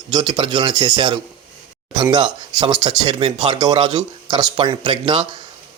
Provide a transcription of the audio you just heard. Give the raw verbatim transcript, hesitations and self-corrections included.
జ్యోతి ప్రజ్వలన చేశారు. సందర్భంగా సంస్థ చైర్మన్ భార్గవరాజు, కరస్పాండెంట్ ప్రజ్ఞ.